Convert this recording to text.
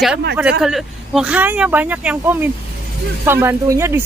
Jangan pada kalau makanya banyak yang komen pembantunya di.